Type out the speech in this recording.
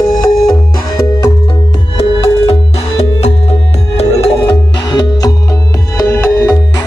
(no speech)